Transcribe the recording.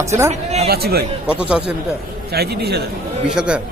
আছে না? পাচ্ছি ভাই। কত চাচ্ছেন এটা? চাইছি 20,000। 20,000।